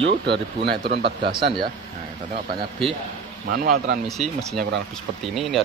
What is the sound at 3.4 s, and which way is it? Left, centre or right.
Speech, right.